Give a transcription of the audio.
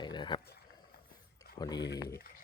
นะครับ พอดี